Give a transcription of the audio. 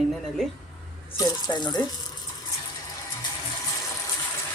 ಎಣ್ಣೆಯಲ್ಲಿ ಸೇರಿಸ್ತಾ ನೋಡಿ.